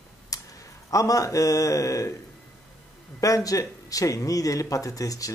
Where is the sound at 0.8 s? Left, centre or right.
Left.